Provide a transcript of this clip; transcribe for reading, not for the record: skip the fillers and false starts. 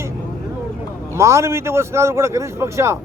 ಮಾನವೀಯತೆಗೋಸ್ಕರ ಕೂಡ ಕನಿಷ್ಠ ಪಕ್ಷ.